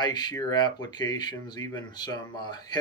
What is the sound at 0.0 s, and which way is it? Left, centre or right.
Speech, centre.